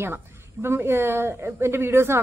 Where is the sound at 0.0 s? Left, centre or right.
Right.